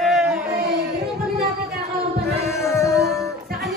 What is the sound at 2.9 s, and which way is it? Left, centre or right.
Music, centre.